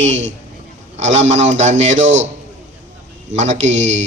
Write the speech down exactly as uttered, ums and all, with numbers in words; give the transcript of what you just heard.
అలా మనం దాన్ని ఏదో మనకి.